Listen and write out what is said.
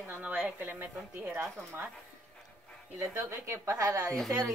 No, no vaya a que le meta un tijerazo más. Y le toque que pasar a de cero.